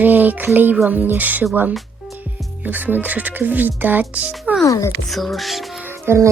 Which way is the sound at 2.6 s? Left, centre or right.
Right.